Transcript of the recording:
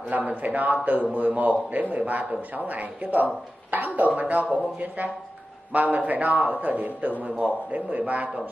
Là mình phải đo từ 11 đến 13 tuần 6 ngày, chứ còn 8 tuần mình đo cũng không chính xác. Mà mình phải đo ở thời điểm từ 11 đến 13 tuần.